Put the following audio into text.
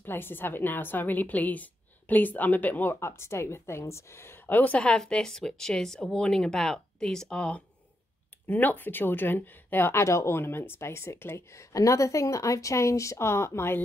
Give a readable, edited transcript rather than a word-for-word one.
Places have it now, so I'm really pleased that I'm a bit more up to date with things. I also have this, which is a warning about these are not for children, they are adult ornaments basically. Another thing that I've changed are my